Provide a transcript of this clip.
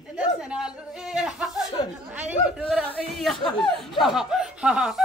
దర్శనాలు.